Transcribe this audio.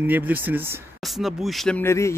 Dinleyebilirsiniz. Aslında bu işlemleri